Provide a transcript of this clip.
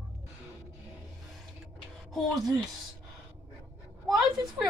Who is this? Why is this free?